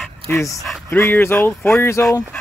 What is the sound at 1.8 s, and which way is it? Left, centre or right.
Speech, left.